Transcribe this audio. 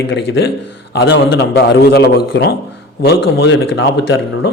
கிடைக்குது. அதை வந்து நம்ம 60ஆல் வகுக்கிறோம். வகுக்கும் போது எனக்கு 46 நிமிடம்.